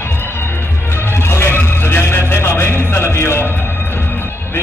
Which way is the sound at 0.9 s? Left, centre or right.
Left.